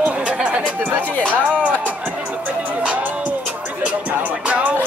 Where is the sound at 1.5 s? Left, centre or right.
Right.